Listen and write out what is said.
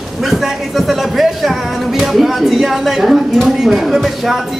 Me say it's a celebration. We a party all night, back to the beat with me shorty.